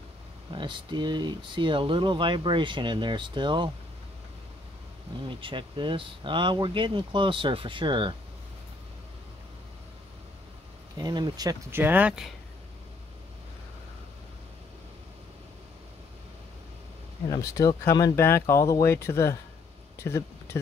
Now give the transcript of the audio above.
I still see a little vibration in there still. Let me check this. We're getting closer for sure. Okay, let me check the jack. And I'm still coming back all the way to the